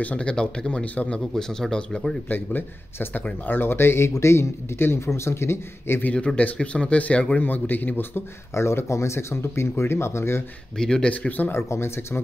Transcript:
Question থাকে, doubt থাকে, মই নিশ্চয় আপোনালোকৰ কুৱেশ্যনছৰ ডাউটছবিলাকৰ ৰিপ্লাই দিবলৈ চেষ্টা কৰিম। আৰু লগতে এই গোটেই ডিটেইল ইনফৰ্মেশ্যনখিনি এই ভিডিঅ'টোৰ ডেছক্ৰিপশ্যনতে শ্বেয়াৰ কৰিম মই গোটেইখিনি বস্তু, আৰু লগতে কমেণ্ট ছেকশ্যনটো পিন কৰি দিম। আপোনালোকে ভিডিঅ' ডেছক্ৰিপশ্যন আৰু কমেণ্ট ছেকশ্যনত।